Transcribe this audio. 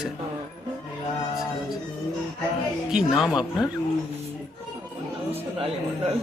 কি নাম আপনার? আমার নাম সোনালী মণ্ডল।